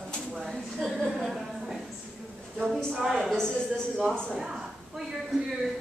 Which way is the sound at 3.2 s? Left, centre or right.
Centre.